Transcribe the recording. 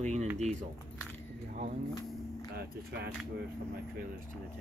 And diesel. Are you hauling it? To transfer from my trailers to the